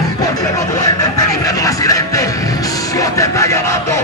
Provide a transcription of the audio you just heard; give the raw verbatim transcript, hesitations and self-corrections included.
Porque no duermes, te libre de un accidente. Dios te está llamando.